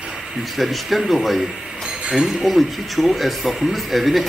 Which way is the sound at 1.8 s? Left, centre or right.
Centre.